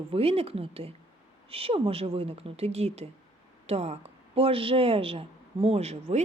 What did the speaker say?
Виникнути. Що може виникнути, діти? Так, пожежа може виникнути.